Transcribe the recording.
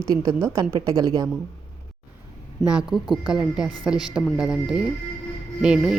తింటుందో కనిపెట్టగలిగాము. నాకు కుక్కలంటే అస్సలు ఇష్టం ఉండదండి. నేను.